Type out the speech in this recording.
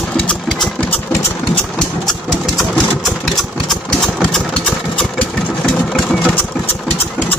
(no speech)